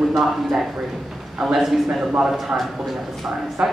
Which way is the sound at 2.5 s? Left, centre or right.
Right.